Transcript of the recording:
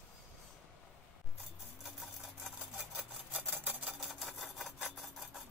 (no speech)